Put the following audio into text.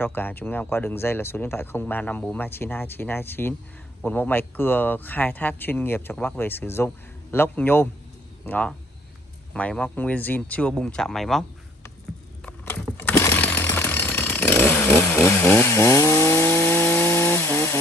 Cho cả chúng em qua đường dây là số điện thoại 0354392929. Một mẫu máy cưa khai thác chuyên nghiệp cho các bác về sử dụng, lốc nhôm. Đó. Máy móc nguyên zin chưa bung chạm máy móc.